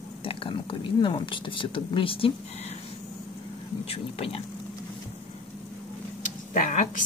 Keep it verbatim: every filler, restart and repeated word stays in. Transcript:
Так, а ну-ка, видно вам, что-то все так блестит. Ничего не понятно. Так.